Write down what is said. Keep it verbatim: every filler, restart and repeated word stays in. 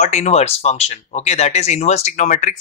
Inverse function. Okay, that is inverse trigonometric.